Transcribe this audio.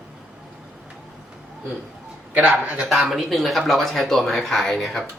กระดาษมันอาจจะตามมานิดนึงนะครับ เราก็ใช้ตัวไม้พายนะครับ